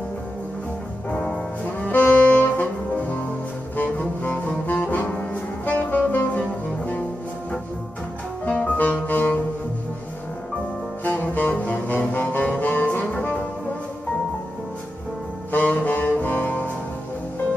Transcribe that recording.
(no speech)